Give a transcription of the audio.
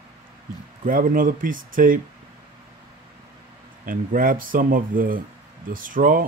Grab another piece of tape and grab some of the straw.